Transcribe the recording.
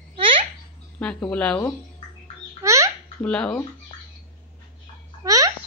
ମାକେ ବୁଲାओ, ବୁଲାओ।